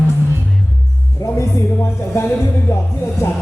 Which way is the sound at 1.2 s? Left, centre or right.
Left.